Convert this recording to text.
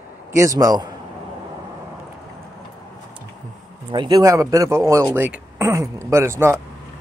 Gizmo. I do have a bit of an oil leak, but it's not.